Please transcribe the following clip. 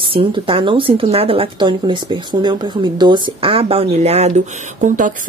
Sinto, tá? Não sinto nada lactônico nesse perfume. É um perfume doce, abaunilhado, com toque